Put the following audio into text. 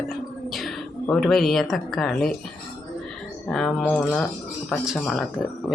ഒരു വലിയ തക്കാളി, 3 പച്ചമുളക്.